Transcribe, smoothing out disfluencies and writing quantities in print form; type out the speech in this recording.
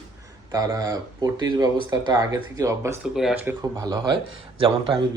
তারা পটির ব্যবস্থাটা আগে থেকে অভ্যস্ত করে আসলে খুব ভালো হয়। যেমনটা আমি।